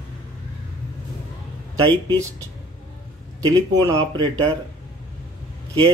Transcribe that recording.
Typist, telephone operator,